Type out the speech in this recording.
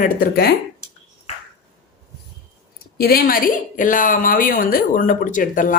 எடுத்திருக்கேன். இதே மாதிரி எல்லா மாவையும் வந்து உருண்டை பிடிச்சி எடுத்துடலாம்.